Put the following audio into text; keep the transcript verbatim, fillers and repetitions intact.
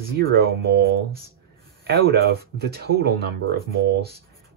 Zero moles out of the total number of moles.